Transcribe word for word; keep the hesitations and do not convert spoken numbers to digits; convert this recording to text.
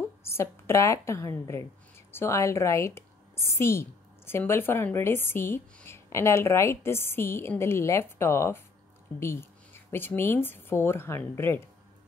Subtract hundred. So I'll write C. Symbol for hundred is C, and I'll write this C in the left of D, which means four hundred.